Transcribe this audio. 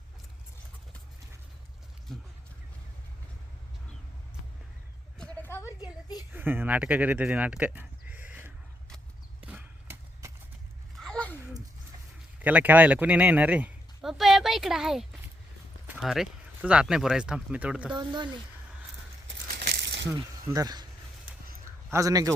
तिकडे का बरं गेलं ते? नाटकं करीत ते नाटकं. त्याला खेळायला कुणी नाही ना रे. पप्पा, या इकडे आहे. हा रे, तुझा हात नाही पुरायचं, थांब मी तोडतो. दोन दोन आहे. धर, अजून एक घेऊ.